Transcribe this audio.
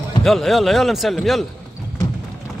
يلا يلا يلا مسلم يلا.